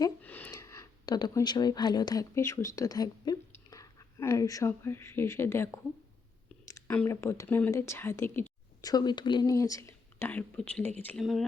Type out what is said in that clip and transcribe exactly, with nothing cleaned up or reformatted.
ততক্ষণ সবাই ভালো থাকবে, সুস্থ থাকবে। আর সবার শেষে দেখো, আমরা প্রথমে আমাদের ছাদে কিছু ছবি তুলে নিয়েছিলাম, তারপর চলে গেছিলাম আমরা।